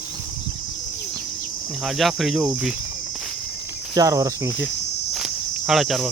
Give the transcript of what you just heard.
હા, જાફરી જો ઊભી, 4 વર્ષની છે, 4.5 વર્ષ.